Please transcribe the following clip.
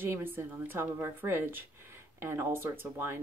Jameson on the top of our fridge and all sorts of wine.